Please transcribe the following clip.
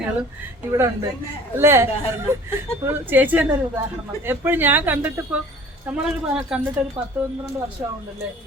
ഇവിടെ ഉണ്ട് അല്ലേ? ചേച്ചി തന്നെ ഒരു ഉദാഹരണം. എപ്പോഴും ഞാൻ കണ്ടിട്ടിപ്പോ നമ്മളൊരു കണ്ടിട്ടൊരു 10-12 വർഷമാവുണ്ടല്ലേ?